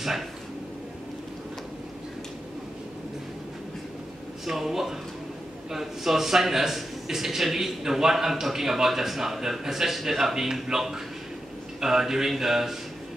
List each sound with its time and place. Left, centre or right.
4.5 s a man's voice: centre